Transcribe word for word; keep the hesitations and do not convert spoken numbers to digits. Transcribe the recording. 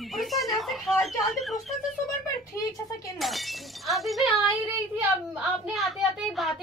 पुरसा हाल चाल तो पुरसा तो सुबह पर ठीक छसा कि ना। अभी मैं आ ही रही थी, अब आपने आते आते ही बातें।